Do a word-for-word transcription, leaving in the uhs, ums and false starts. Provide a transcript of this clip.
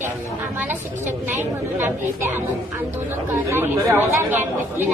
आम्हाला शिक्षक नाही म्हणून आम्ही इथे आलो- आंदोलन करत आहे. आम्हाला न्याय भेटले.